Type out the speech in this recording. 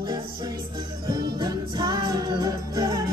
Strings, pull them tight, let them.